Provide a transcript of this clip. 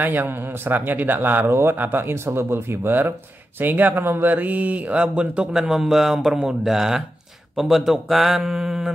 Yang seratnya tidak larut atau insoluble fiber, sehingga akan memberi bentuk dan mempermudah pembentukan.